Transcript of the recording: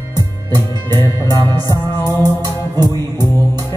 Tình đẹp làm sao vui buồn.